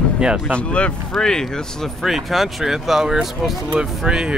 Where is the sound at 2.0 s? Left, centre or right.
Centre.